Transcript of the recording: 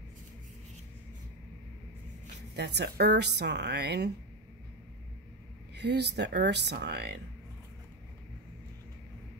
That's a earth sign. Who's the earth sign?